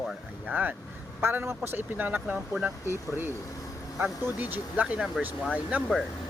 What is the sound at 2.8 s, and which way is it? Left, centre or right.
Speech, right.